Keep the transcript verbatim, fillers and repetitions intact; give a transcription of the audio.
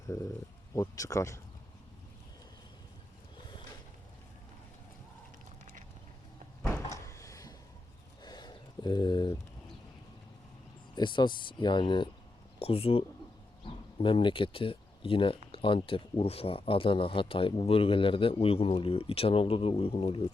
E, ot çıkar. E, esas yani kuzu memleketi yine Antep, Urfa, Adana, Hatay bu bölgelerde uygun oluyor. İç Anadolu'da da uygun oluyor.